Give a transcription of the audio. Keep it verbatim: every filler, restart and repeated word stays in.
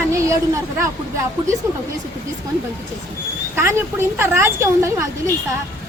అన్నీ ఏడున్నర కదా, అప్పుడు అప్పుడు తీసుకుంటాం కేసు, ఇప్పుడు తీసుకొని పంపించేసాం. కానీ ఇప్పుడు ఇంత రాజకీయం ఉందని మాకు తెలియదు సార్.